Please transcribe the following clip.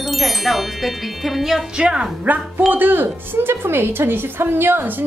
송지아입니다. 오늘 소개해드릴 이템은요, 짠! 락보드! 신제품이에요. 2023년.